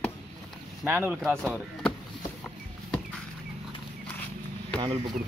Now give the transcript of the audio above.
Manual cross over, manual book.